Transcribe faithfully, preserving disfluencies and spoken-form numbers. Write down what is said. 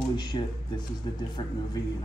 Holy shit, this is the different movie.